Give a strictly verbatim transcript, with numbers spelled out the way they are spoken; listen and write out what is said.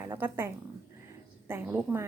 แล้วก็แต่ง แต่งลูกไม้